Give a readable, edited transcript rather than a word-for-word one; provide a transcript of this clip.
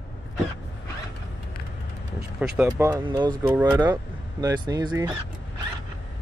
Just push that button, those go right up, nice and easy.